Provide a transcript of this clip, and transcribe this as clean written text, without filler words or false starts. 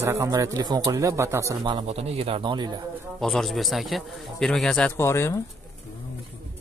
Raqamlarga telefon qilinglar, batafsil ma'lumotini egalaridan olinglar. Bozoringiz bersin, aka. Bermagansiz aytib qo'yaymi?